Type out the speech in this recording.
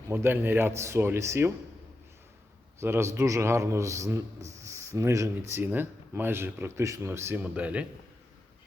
Модельний ряд Солісів. Зараз дуже гарно знижені ціни, майже практично на всі моделі.